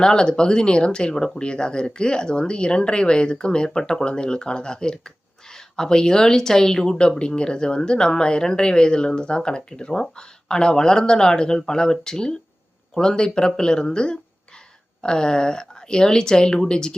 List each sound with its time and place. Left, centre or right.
0.0 s speech: centre